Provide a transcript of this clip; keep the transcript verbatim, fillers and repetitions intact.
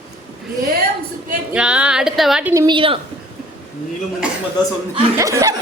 ஏ உசுப்பேத்தி. ஆ, அடுத்த வாட்டி நிம்மிக்கு தான். நீங்களும் மூணு தான் சொன்னீங்க.